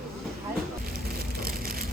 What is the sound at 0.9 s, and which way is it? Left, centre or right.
Rain on surface, right.